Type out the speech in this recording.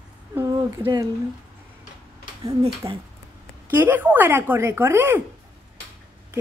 No puedo creerlo. ¿Dónde estás? ¿Querés jugar a corre, corre?